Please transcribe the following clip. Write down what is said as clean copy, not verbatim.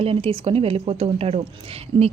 తీసుకొని వెళ్ళిపోతూ ఉంటాడు.